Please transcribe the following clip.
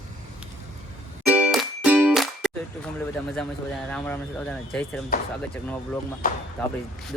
તો ફેમિલી બધા મજામાં છે? બધા રામ રામ છે, બધાને જય શ્રી રામ. સ્વાગત છે નવા બ્લોગમાં. તો આપણી.